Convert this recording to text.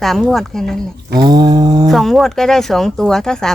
3 งวดแค่นั้นแหละ อ๋อ สองงวดก็ได้สองตัวถ้าสาม